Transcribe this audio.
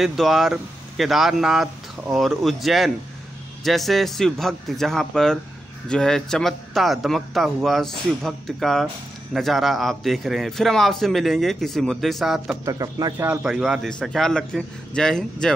हरिद्वार, केदारनाथ और उज्जैन जैसे शिव भक्त जहाँ पर जो है चमकता दमकता हुआ शिव भक्त का नज़ारा आप देख रहे हैं। फिर हम आपसे मिलेंगे किसी मुद्दे के साथ, तब तक अपना ख्याल, परिवार, देश का ख्याल रखें। जय हिंद, जय।